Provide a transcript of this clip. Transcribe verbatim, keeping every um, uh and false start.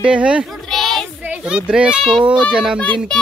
है रुद्रेश को जन्मदिन की।